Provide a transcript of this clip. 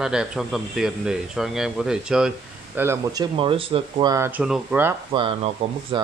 Là đẹp trong tầm tiền để cho anh em có thể chơi. Đây là một chiếc Maurice Lacroix Chronograph và nó có mức giá.